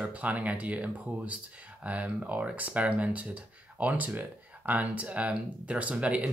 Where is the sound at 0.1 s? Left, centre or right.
Right.